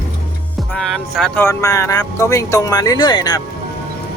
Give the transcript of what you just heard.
สะพานสาทรมานะครับ ก็วิ่งตรงมาเรื่อยๆนะครับ